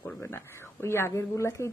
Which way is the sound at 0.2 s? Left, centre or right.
Left.